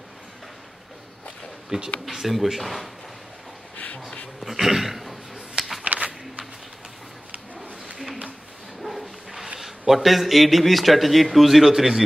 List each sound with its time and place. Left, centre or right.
1.7 s speech: centre
2.0 s a man's voice: centre
3.7 s a sound: left
4.4 s dog: centre
5.9 s a sound: right
8.8 s bow-wow: centre
9.6 s a man's voice: centre